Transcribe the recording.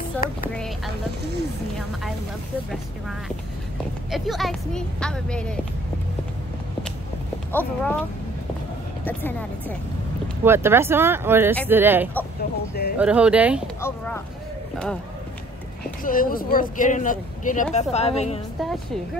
So great. I love the museum. I love the restaurant. If you ask me, I would rate it overall a 10 out of 10. What, the restaurant or just the day? Oh, the whole day. Oh, the whole day? Overall. Oh. So it was worth getting up at 5 a.m. Statue.